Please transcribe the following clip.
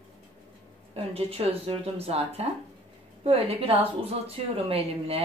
Önce çözdürdüm zaten. Böyle biraz uzatıyorum elimle.